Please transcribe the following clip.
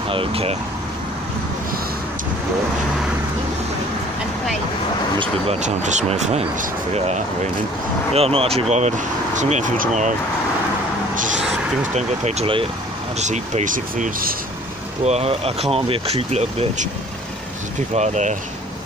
I don't care. But it must be a bad time to smoke fags. Forget that, raining. Yeah, I'm not actually bothered. 'Cause I'm getting food tomorrow. Just things don't get paid till late. I just eat basic foods. Well, I can't be a creep little bitch. There's people out there.